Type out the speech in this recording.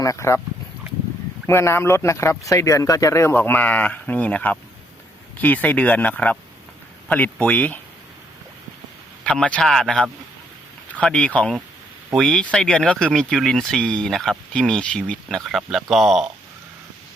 นะครับ เมื่อน้ำลดนะครับ ไส้เดือนก็จะเริ่มออกมานี่นะครับ ขี้ไส้เดือนนะครับ ผลิตปุ๋ย ธรรมชาตินะครับ ข้อดีของปุ๋ยไส้เดือนก็คือมีจุลินทรีย์นะครับ ที่มีชีวิตนะครับ แล้วก็